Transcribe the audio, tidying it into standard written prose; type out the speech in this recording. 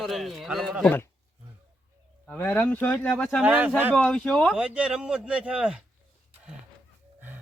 હવે રમશો એટલે પાછા મેન સાહેબો આવશે હો. કોઈ રમવું જ નથી હવે.